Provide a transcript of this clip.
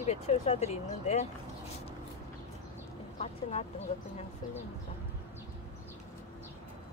집에 철사들이 있는데 받쳐놨던 거 그냥 쓸랍니다.